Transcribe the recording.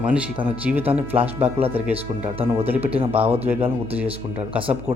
మనిషి తన జీవితాన్ని ఫ్లాష్ బ్యాక్ లా తిరిగేసుకుంటాడు. తను వదిలిపెట్టిన భావోద్వేగాలను గుర్తు చేసుకుంటాడు. కసబ్ కూడా.